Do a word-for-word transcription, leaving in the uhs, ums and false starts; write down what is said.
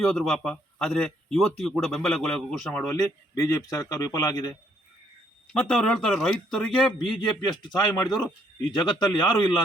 ಹೋದ್ರು ಪಾಪ. ಆದರೆ ಇವತ್ತಿಗೂ ಕೂಡ ಬೆಂಬಲ ಬೆಲೆ ಘೋಷಣೆ ಮಾಡುವಲ್ಲಿ ಬಿಜೆಪಿ ಸರ್ಕಾರ ವಿಫಲ ಆಗಿದೆ. ಮತ್ತು ಅವ್ರು ಹೇಳ್ತಾರೆ, ರೈತರಿಗೆ ಬಿಜೆಪಿ ಅಷ್ಟು ಸಹಾಯ ಮಾಡಿದವರು ಈ ಜಗತ್ತಲ್ಲಿ ಯಾರೂ ಇಲ್ಲ.